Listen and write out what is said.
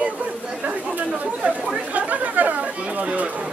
これ型だから。